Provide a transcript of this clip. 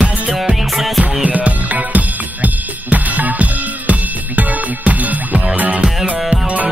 Faster makes us stronger. More than ever.